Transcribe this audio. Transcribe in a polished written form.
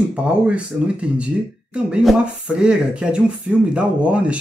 Powers, eu não entendi. Também uma freira, que é de um filme da Warner.